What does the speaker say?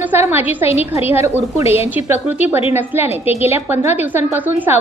नुसार माजी सैनिक हरिहर उरकुडे यांची प्रकृती बरी नसल्याने ते गेल्या 15 दिवसांपासून.